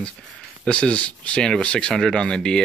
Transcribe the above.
This is standard with 600 on the DA.